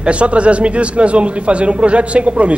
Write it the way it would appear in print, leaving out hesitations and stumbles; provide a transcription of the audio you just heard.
É só trazer as medidas que nós vamos lhe fazer um projeto sem compromisso.